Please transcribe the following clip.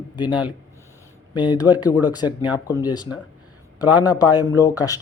వినాలి. మేము ఇదివరకు కూడా ఒకసారి జ్ఞాపకం చేసిన, ప్రాణాపాయంలో కష్టం.